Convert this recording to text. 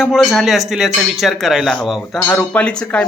त्यामुळे झाले असतील याचा विचार करायला हवा होता. हा रुपालीचं काय?